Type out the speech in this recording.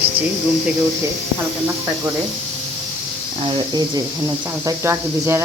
আসছি ঘুম থেকে উঠে হালকা নাস্তা করে। আর এই যে এখানে চালটা একটু আগে ভিজায়।